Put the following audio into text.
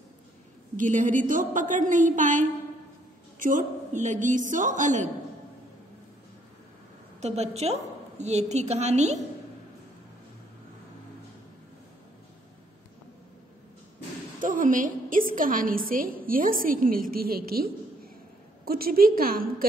गिलहरी तो पकड़ नहीं पाए, चोट लगी सो अलग। तो बच्चों, ये थी कहानी। तो हमें इस कहानी से यह सीख मिलती है कि कुछ भी काम।